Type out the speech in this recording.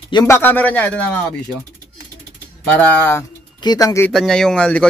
Yung back camera niya, ito na mga kabisyo. Para kitang-kita niya yung likod.